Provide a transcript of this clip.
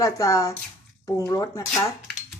เราจะปรุงรสนะคะ